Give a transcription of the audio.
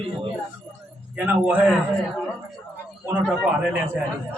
એના ઓહે કોનો ટકો હારે લે છે.